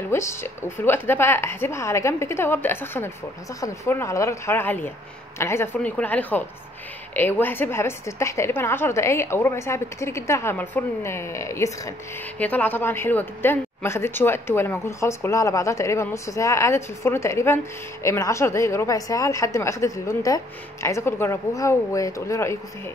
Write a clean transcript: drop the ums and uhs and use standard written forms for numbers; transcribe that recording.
الوش. وفي الوقت ده بقى هسيبها على جنب كده وابدا اسخن الفرن. هسخن الفرن على درجه حرارة عالية، أنا عايزه الفرن يكون عالي خالص. وهسيبها بس ترتاح تقريبا 10 دقايق أو ربع ساعة بالكتير جدا على ما الفرن يسخن. هي طالعه طبعا حلوة جدا، ما خدتش وقت ولا مجهود خالص، كلها على بعضها تقريبا نص ساعة. قعدت في الفرن تقريبا من 10 دقايق لربع ساعة لحد ما اخدت اللون ده. عايزاكم تجربوها وتقولي رأيكم فيها إيه.